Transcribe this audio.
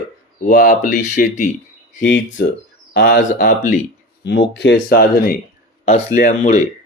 व आपली शेती हीच आज आपली मुख्य साधने असल्यामुळे.